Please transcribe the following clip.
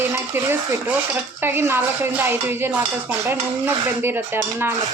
ಕ್ಲೀನಾಗಿ ತಿರುಗಿಸ್ಬಿಟ್ಟು ಕರೆಕ್ಟಾಗಿ 4ರಿಂದ 5 ವಿಜಿಲ್ ಹಾಕಿಸ್ಕೊಂಡ್ರೆ ನುಣ್ಣಗೆ ಬೆಂದಿರುತ್ತೆ ಅನ್ನ. ಮತ್ತು.